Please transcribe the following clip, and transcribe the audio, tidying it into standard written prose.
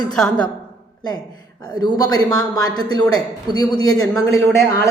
സിദ്ധാന്തം അല്ലേ? രൂപപരിമാറ്റത്തിലൂടെ പുതിയ പുതിയ ജന്മങ്ങളിലൂടെ.